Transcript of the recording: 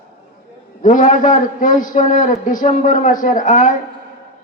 2023 সনের ডিসেম্বর মাসের আয়।